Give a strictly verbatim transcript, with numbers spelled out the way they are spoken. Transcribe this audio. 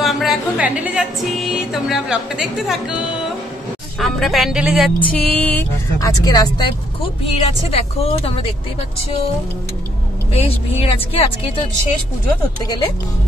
আমরা এখন প্যান্ডেলে যাচ্ছি, তোমরা ব্লগটা দেখতে থাকো। আমরা প্যান্ডেলে যাচ্ছি। আজকে রাস্তায় খুব ভিড় আছে, দেখো তোমরা দেখতেই পাচ্ছ বেশ ভিড় আজকে। আজকে তো শেষ পুজো ধরতে গেলে।